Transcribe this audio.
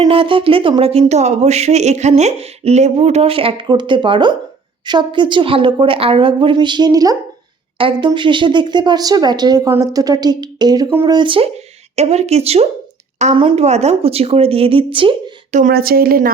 না থাকলে তোমরা কিন্তু অবশ্যই এখানে লেবুর রস অ্যাড করতে পারো। সব কিছু ভালো করে আরও একবার মিশিয়ে নিলাম। একদম শেষে দেখতে পাচ্ছ ব্যাটারের ঘনত্বটা ঠিক এইরকম রয়েছে। এবার কিছু আমন্ড বাদাম কুচি করে দিয়ে দিচ্ছি। তোমরা চাইলে না।